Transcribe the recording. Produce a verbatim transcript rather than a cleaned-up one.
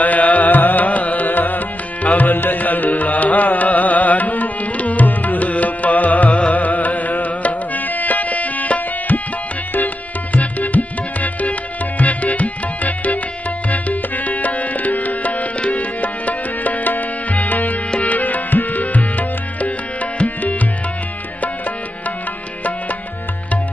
اول اللہ نور پایا۔